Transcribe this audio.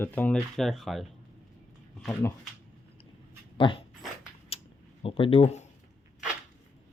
จะต้องได้แก้ไข นะครับเนาะ ไป ออกไปดู